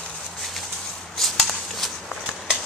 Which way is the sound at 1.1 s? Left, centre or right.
Centre.